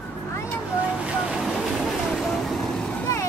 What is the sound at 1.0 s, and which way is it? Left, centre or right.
Vehicle, centre.